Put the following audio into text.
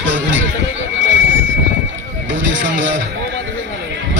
दोन्ही संघ.